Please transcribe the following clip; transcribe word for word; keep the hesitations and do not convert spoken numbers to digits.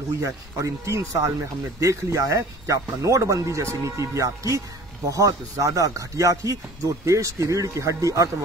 हुई है। और इन तीन साल में हमने देख लिया है कि आपका नोटबंदी जैसी नीति भी आपकी बहुत ज्यादा घटिया थी, जो देश की रीढ़ की हड्डी अर्थ।